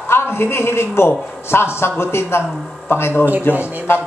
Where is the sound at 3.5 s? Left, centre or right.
Right.